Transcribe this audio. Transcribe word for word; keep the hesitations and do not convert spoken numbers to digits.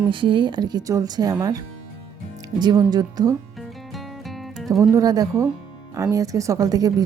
মিশিয়েই আর কি চলছে আমার জীবনযুদ্ধ। তো বন্ধুরা দেখো, আমি আজকে সকাল থেকে।